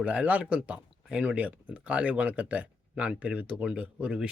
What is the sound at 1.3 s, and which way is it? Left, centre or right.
Speech, right.